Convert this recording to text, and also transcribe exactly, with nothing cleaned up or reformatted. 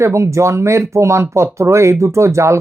এবং জন্মের প্রমাণপত্র এই দুটো জাল।